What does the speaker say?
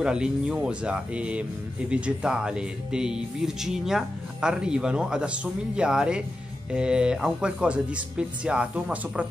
Legnosa e vegetale dei Virginia arrivano ad assomigliare a un qualcosa di speziato, ma soprattutto